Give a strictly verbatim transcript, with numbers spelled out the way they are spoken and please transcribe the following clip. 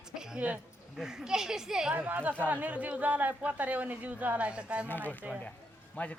हे. काय माझा सारा निर्जीव झालाय, पोतारेवानी जीव झालाय, तर काय म्हणायचं? माझे.